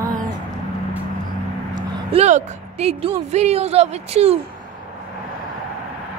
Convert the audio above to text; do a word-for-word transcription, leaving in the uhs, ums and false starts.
Look, they doing videos of it too.